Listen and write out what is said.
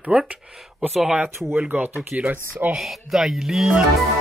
Vårt. Og så har jeg to Elgato Keylights. Åh, deilig!